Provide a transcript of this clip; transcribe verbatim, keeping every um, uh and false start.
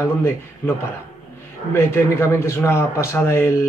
Donde no para. Técnicamente es una pasada el